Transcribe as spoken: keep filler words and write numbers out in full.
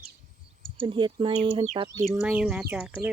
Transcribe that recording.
เพิ่นเฮ็ดใหม่เพิ่นปรับดินใหม่นะจ้ะก็เลย